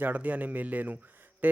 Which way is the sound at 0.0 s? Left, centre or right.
Right.